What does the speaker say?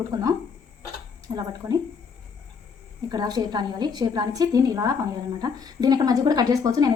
కుట్టుకుందాం. ఇలా పట్టుకొని ఇక్కడ షేప్ రానివ్వాలి. షేప్ రానిచ్చి దీన్ని ఇలా పనియాలన్నమాట. దీన్ని ఇక్కడ మధ్య కూడా కట్ చేసుకోవచ్చు. నేను.